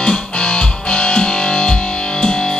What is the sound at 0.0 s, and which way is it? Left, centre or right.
Music, left.